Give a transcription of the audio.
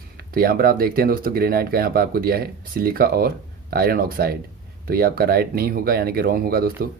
तो यहाँ पर आप देखते हैं दोस्तों ग्रेनाइट का यहाँ पर आपको दिया है सिलिका और आयरन ऑक्साइड, तो ये आपका राइट नहीं होगा, यानी कि रॉन्ग होगा दोस्तों।